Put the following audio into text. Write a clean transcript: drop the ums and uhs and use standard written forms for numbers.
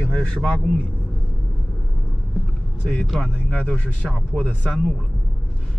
还有18公里，这一段呢应该都是下坡的山路了。